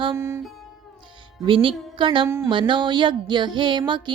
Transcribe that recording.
विनिक्कणं मनोयज्ञ हेम।